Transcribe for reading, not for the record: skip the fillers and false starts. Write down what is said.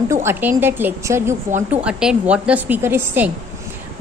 To attend that lecture, you want to attend what the speaker is saying.